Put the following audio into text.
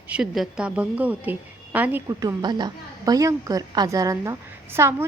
शुद्धता भंग होते आणि कुटुंबाला भयंकर आजारांना सामोरे.